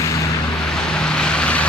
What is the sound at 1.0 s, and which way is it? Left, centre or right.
Vehicle, centre.